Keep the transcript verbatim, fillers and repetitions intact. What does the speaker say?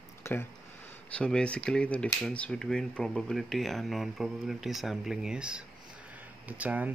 Okay, so basically the difference between probability and non-probability sampling is the chance.